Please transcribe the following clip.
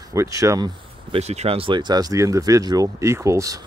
Which basically translates as the individual equals